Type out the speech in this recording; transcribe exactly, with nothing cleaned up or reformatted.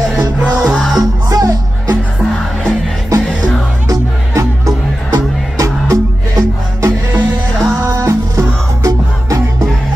Probar. Sí.